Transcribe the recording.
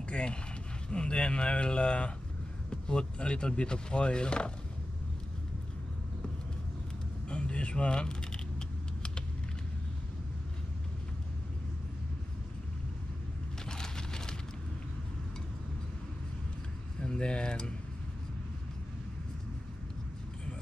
Okay, and then I will put a little bit of oil on this one. And then